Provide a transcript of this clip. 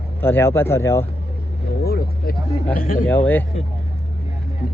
ต่อแถวไป ต่อแถว โอ้ ไป ต่อแถวเว้ย